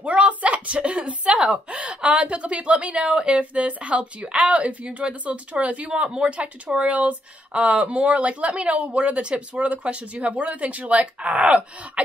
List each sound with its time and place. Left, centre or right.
0.0 s speech: right